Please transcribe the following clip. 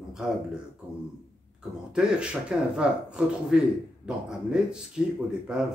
Innombrables commentaires, chacun va retrouver dans Hamlet ce qui, au départ,